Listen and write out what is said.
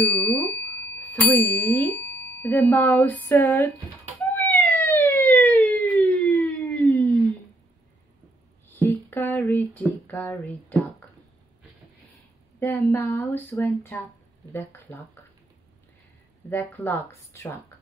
2, 3, the mouse said, whee! Hickory dickory dock. The mouse went up the clock. The clock struck.